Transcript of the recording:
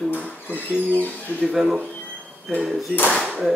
To continue to develop this.